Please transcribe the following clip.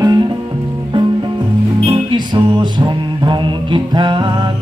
Isusumbong kita.